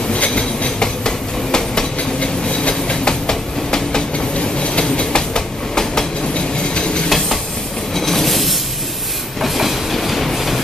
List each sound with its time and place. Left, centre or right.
0.1 s train: left
7.1 s train: centre